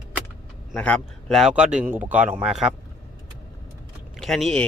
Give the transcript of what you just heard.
นะครับ แล้วก็ดึงอุปกรณ์ออกมาครับ แค่นี้เอง